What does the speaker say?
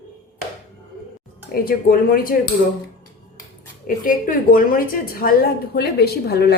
এই যে গোলমরিচের গুঁড়ো, এটা একটু গোলমরিচের ঝাল হলে বেশি ভালো লাগে।